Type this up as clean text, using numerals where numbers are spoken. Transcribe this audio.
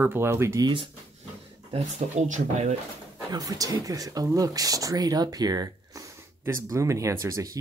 Purple LEDs. That's the ultraviolet. Now if we take a look straight up here, this BloomEnhancer is a